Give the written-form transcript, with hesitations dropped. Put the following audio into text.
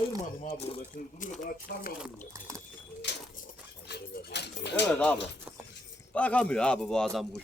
Ayırmadım abi oradakileri duruyor, daha çıkarmadım bile. Evet abi. Bakamıyor abi bu adam kuş.